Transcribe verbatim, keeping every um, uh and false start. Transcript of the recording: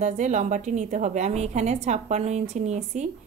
আন্দাজে লম্বাটি নিতে হবে। আমি এখানে ছাপ্পান্ন ইঞ্চি নিয়েছি।